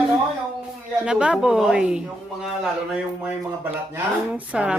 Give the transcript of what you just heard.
Na baboy. Yung mga lalo na yung may mga balat niya. Ang sarap.